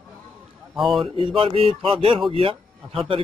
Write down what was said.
और इस बार भी थोड़ा देर हो गया, 18 तारीख।